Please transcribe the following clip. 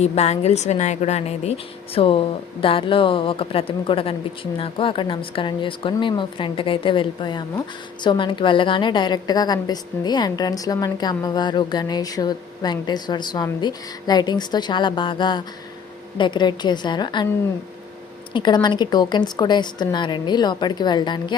ఈ బ్యాంగిల్స్ వినాయకుడు అనేది. సో దారిలో ఒక ప్రతిమ కూడా కనిపించింది నాకు. అక్కడ నమస్కారం చేసుకొని మేము ఫ్రంట్కి అయితే వెళ్ళిపోయాము. సో మనకి వెళ్ళగానే డైరెక్ట్గా కనిపిస్తుంది. ఎంట్రన్స్లో మనకి అమ్మవారు, గణేష్, వెంకటేశ్వర స్వామిది లైటింగ్స్తో చాలా బాగా డెకరేట్ చేశారు. అండ్ ఇక్కడ మనకి టోకెన్స్ కూడా ఇస్తున్నారండి లోపలికి వెళ్ళడానికి.